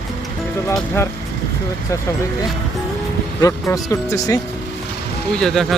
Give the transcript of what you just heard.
ঈদুল আজহার শুভেচ্ছা সবাইকে। Road cross করতেছি, ওই যে দেখা।